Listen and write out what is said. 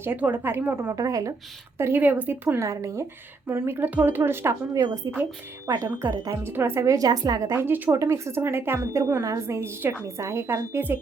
थोडंफारही मोठं मोठं राहिलं तर हे व्यवस्थित फुलणार नाही आहे, म्हणून मी इकडं थोडं थोडंच टाकून व्यवस्थित हे वाटण करत आहे. म्हणजे थोडासा वेळ जास्त लागत आहे. जे छोटं मिक्सरचं भांडं आहे त्यामध्ये तर होणारच नाही जे चटणीचं आहे, कारण तेच एक.